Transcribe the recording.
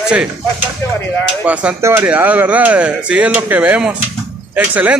Sí. Bastante variedad. Bastante variedad, ¿verdad? Sí, es lo que vemos. Excelente.